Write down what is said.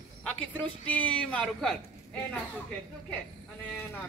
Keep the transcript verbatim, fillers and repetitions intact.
આખી સૃષ્ટિ મારું ઘર, એના સુખે સુખે અને એના.